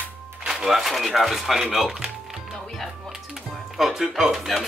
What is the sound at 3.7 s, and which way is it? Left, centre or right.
Speech, centre.